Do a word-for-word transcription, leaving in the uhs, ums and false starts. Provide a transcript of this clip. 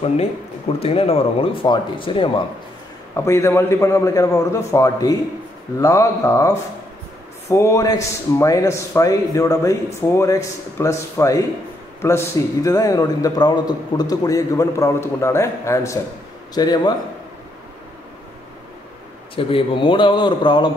பண்ணி கொடுத்தீங்கன்னா என்ன வரும் உங்களுக்கு? ஃபார்ட்டி. சரியாம்மா? அப்போ இதை மல்டி பண்ண நம்மளுக்கு என்ன வருது? Forty log of four x minus five divide by four x plus five plus c. இதுதான் என்னோட இந்த ப்ராப்ளத்துக்கு கொடுத்தக்கூடிய கிவன் ப்ராப்ளத்துக்கு உண்டான ஆன்சர். சரியாம்மா? சரி, இப்போ மூணாவது ஒரு ப்ராப்ளம்.